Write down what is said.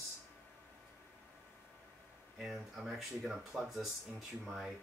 And I'm actually going to plug this into my